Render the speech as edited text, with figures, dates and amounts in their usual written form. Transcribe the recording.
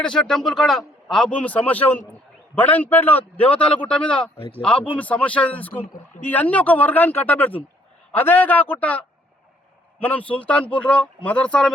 Venkateswara temple కాడ ఆ భూమి సమస్య ఉంది. బడంగ్పేటలో దేవతల గుట్ట మీద ఆ భూమి సమస్య తీసుకుంది. ఇవన్నీ ఒక వర్గాన్ని కట్టబెడుతుంది. అదే కాకుండా మనం సుల్తాన్పూర్లో మదర్సాల.